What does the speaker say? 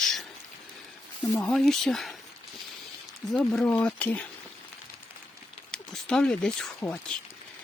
Намагаюся забрати. Поставлю десь в хаті.